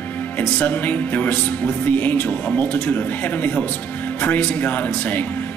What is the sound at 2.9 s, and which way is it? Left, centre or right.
Speech, left.